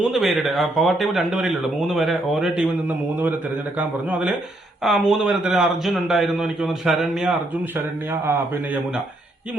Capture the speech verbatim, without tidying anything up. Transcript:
മൂന്ന് പേരുടെ power team രണ്ടുപേരിലുള്ളൂ, മൂന്ന് പേരെ ഓരോ ടീമിൽ നിന്ന് മൂന്ന് പേരെ തിരഞ്ഞെടുക്കാൻ പറഞ്ഞു. അതിൽ മൂന്ന് പേരെ തിരഞ്ഞ അർജുൻ ഉണ്ടായിരുന്നു, എനിക്ക് തോന്നുന്നു ശരണ്യ, അർജുൻ, ശരണ്യ, ആ, പിന്നെ യമുന. ഈ.